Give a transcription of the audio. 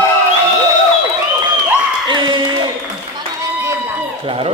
Y... Claro.